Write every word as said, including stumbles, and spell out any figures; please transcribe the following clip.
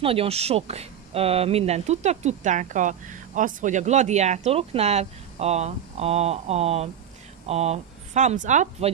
Nagyon sok uh, mindent tudtak, tudták a, azt, hogy a gladiátoroknál a, a, a, a thumbs up, vagy.